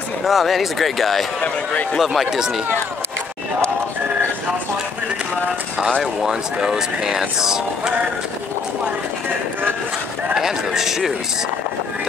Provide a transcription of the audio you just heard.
Oh man, he's a great guy. Having a great day. Love Mike Disney. I want those pants. And those shoes.